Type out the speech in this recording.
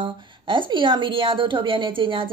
င်း SP ကမီဒီယာသို့ထုတ်ပြန်တဲ့ကြေညာချ